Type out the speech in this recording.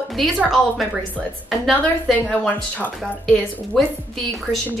These are all of my bracelets. Another thing I wanted to talk about is with the Christian